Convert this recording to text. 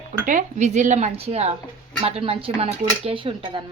అంటే విజిల్లో మంచిగా మటన్ మంచిగా మనకు ఉడికేసి ఉంటుంది.